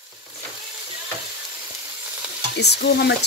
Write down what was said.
इसको हम अच्छे